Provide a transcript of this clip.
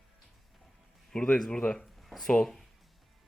Buradayız burada. Sol.